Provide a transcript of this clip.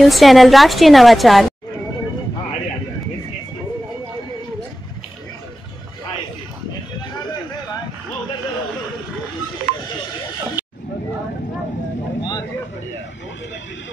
News channel राष्ट्रीय नवाचार।